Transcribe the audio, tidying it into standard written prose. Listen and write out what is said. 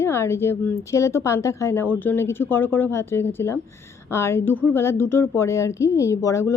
আর এই যে ছেলে তো পান্তা খায় না, ওর জন্য কিছু করো করো ভাত রেখেছিলাম। আর এই দুপুরবেলা 2টোর পরে আর কি এই বড়াগুলো।